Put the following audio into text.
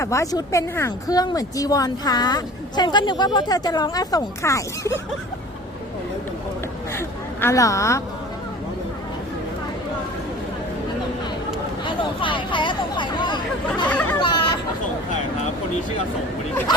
แบบว่าชุดเป็นหางเครื่องเหมือนจีวรพระฉันก็นึกว่าพวกเธอจะร้องอสงไข่ เอาเหรอ อสงไข่ไข่อสงไข่หน่อยไหนปลา อสงไข่ครับ คนนี้ชื่ออสงคนนี้ชื่อ